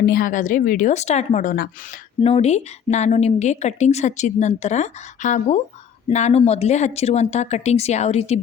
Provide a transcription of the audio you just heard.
ಬನ್ನಿ, ಹಾಗಾದರೆ video start ಮಾಡೋಣ. ನೋಡಿ, ನಾನು ನಿಮಗೆ ಕಟ್ಟಿಂಗ್ಸ್ ಹಚ್ಚಿದ ನಂತರ ಹಾಗೂ ನಾನು ಮೊದಲೇ ಹಚ್ಚಿರುವಂಥ ಕಟ್ಟಿಂಗ್ಸ್ ಯಾವ ರೀತಿ.